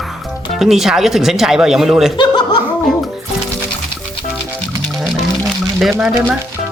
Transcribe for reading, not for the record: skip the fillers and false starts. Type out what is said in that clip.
พรุ่งนี้เช้าจะถึงเส้นชัยเปล่ายังไม่รู้เลย เดินมาเดินมา